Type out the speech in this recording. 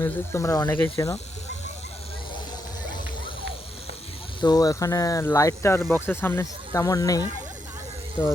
Music তোমরা অনেকেই চেনো। তো এখানে লাইটটা আর বক্সের সামনে তেমন নেই। তো।